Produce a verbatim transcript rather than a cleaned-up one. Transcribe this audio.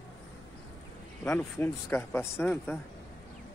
Lá no fundo os carros passando, tá?